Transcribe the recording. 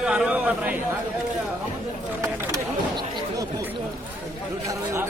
60 రూపాయలు.